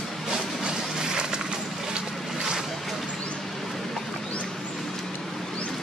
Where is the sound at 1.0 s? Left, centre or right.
Right.